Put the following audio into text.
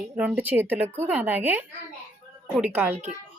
రెండు చేతులకు అలాగే కుడి కాలుకి.